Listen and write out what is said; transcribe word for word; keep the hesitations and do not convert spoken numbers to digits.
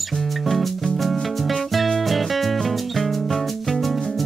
(no speech)